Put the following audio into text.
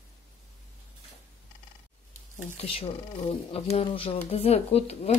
Вот еще обнаружила. Да за год.